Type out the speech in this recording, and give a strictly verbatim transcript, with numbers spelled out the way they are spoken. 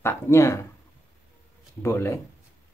Taknya boleh.